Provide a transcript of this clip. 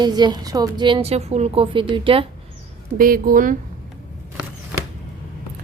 এই যে সবজি এনেছে, ফুলকপি দুইটা, বেগুন।